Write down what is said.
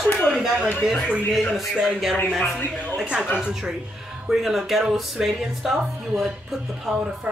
For an event like this where you're gonna sweat and get all messy, I can't concentrate. Where you're gonna get all sweaty and stuff, you would put the powder first.